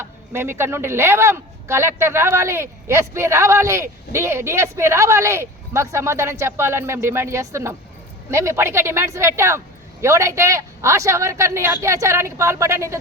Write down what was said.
మేము ఇక్కడ నుండి లేవం. కలెక్టర్ రావాలి, ఎస్పీ రావాలి, డిఎస్పీ రావాలి, మాకు సమాధానం చెప్పాలని మేము డిమాండ్ చేస్తున్నాం. మేము ఇప్పటికే డిమాండ్స్ పెట్టాం. ఎవడైతే ఆశా వర్కర్ని అత్యాచారానికి పాల్పడని.